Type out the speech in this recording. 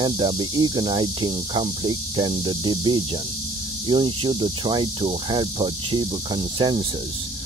Of igniting conflict and division, Yoon should try to help achieve consensus.